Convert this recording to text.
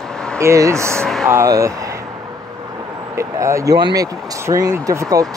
is you want to make it extremely difficult